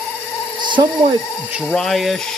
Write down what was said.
Somewhat dryish.